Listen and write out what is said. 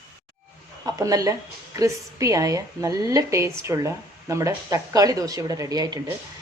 അപ്പം നല്ല ക്രിസ്പിയായ നല്ല ടേസ്റ്റുള്ള നമ്മുടെ തക്കാളി ദോശ ഇവിടെ റെഡി ആയിട്ടുണ്ട്.